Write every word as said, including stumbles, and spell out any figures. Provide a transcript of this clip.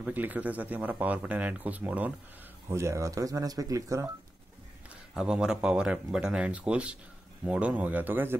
पे क्लिक करते साथ ही हमारा power button and calls mode on हो जाएगा। तो गाइस मैंने इस पर क्लिक करा, अब हमारा power button and calls mode on हो गया। तो गाइस।